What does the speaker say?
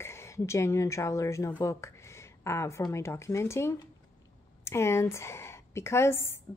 Genuine Traveler's Notebook for my documenting. And because